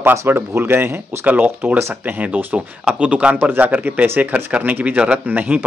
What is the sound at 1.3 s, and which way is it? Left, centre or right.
A man's voice, right.